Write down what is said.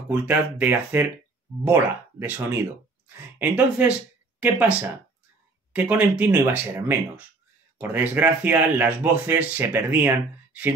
Facultad de hacer bola de sonido. Entonces, ¿qué pasa? Que con Empty no iba a ser menos. Por desgracia, las voces se perdían.